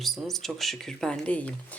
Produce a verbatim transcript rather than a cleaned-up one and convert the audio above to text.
Çok şükür ben de iyiyim.